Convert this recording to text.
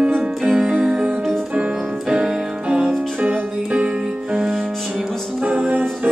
The beautiful Vale of Tralee. She was lovely.